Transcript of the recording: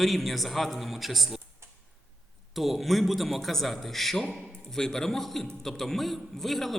Дорівнює загаданому числу, то ми будемо казати, що ви перемогли. Тобто ми виграли.